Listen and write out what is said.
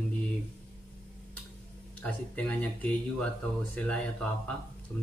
Dikasih tengahnya keju atau selai atau apa.